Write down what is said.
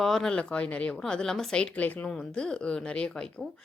கார்னரில் காய் நிறைய வரும். அது இல்லாமல் சைட் கிளைகளும் வந்து நிறைய காய்க்கும்.